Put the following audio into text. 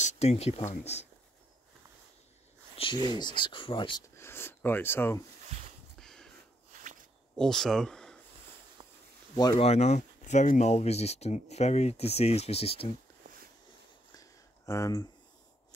Stinky plants. Jesus Christ. Right, so also white rhino, very mold resistant, very disease resistant.